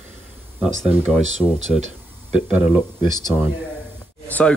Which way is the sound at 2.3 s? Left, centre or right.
Centre.